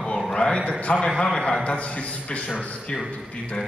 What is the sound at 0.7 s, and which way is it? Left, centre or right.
Speech, left.